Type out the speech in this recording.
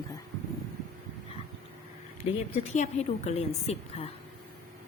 ค่ะ เดี๋ยวจะเทียบให้ดูกับเหรียญ10ค่ะ